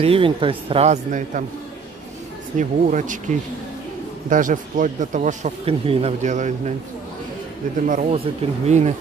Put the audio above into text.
Гривен, то есть разные там снегурочки, даже вплоть до того, что в пингвинов делают, глянь. Деды Морозы, пингвины.